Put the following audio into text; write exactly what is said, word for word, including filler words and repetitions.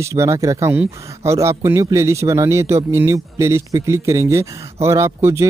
बना के रखा हूँ और आपको न्यू प्लेलिस्ट बनानी है तो आप न्यू प्लेलिस्ट पे क्लिक करेंगे और आपको जो।